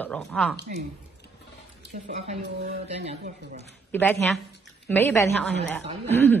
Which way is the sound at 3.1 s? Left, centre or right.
Right.